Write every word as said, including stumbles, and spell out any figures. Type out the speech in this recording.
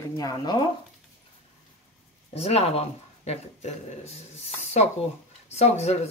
Drewniano. Zlałam jak z soku, sok z,